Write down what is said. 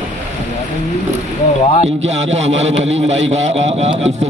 इनके हाथों हमारे कलीम भाई का।